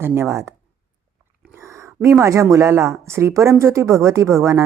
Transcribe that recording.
धन्यवाद. मी माझ्या मुलाला श्री परमज्योती भगवती भगवान.